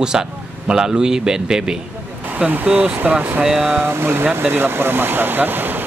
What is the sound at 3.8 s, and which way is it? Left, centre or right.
Speech, right.